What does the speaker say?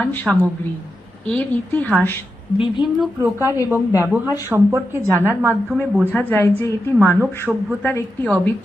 সামগ্রী। এর ইতিহাস, বিভিন্ন প্রকার এবং ব্যবহার সম্পর্কে জানার মাধ্যমে বোঝা যায় যে এটি মানব সভ্যতার একটি।